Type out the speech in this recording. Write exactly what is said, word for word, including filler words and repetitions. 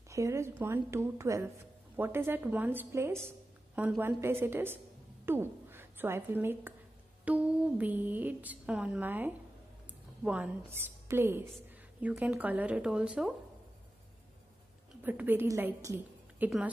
Here is one, two, twelve. What is at ones place? On one place it is two. So I will make two beads on my ones place. You can color it also, but very lightly. It must